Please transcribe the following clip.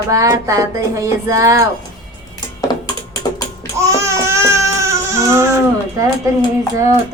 আবার তাড়াতাড়ি হয়ে যাও। ও তাড়াতাড়ি হয়ে যাও।